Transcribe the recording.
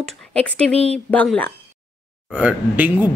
XTV Bangla. Dengue.